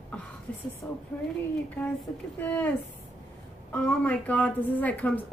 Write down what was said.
Oh, this is so pretty, you guys. Look at this. Oh my God, this is like comes